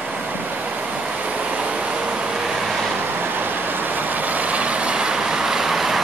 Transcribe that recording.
(no speech)